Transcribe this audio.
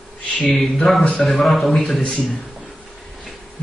Și dragostea adevărată uită de sine.